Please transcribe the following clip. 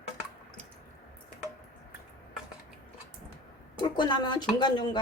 끓고 나면 중간중간.